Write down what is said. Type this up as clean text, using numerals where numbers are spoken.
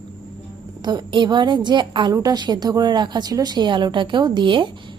তো এবারে যে আলুটা সেদ্ধ করে রাখা ছিল সেই আলুটাকেও দিয়ে।